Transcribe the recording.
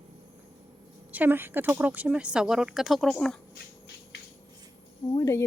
ใช่ไหมกระทกรกใช่ไหมสาวรสกระทกรกเนาะ โอ้ยได้ยิน